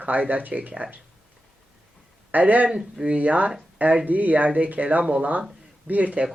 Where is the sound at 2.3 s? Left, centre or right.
Right.